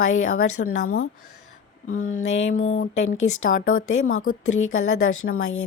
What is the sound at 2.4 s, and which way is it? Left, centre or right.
Speech, left.